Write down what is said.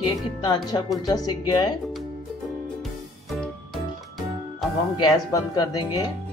ये कितना अच्छा कुलचा सिक गया है। अब हम गैस बंद कर देंगे।